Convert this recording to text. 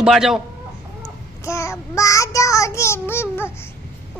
बाजाओ।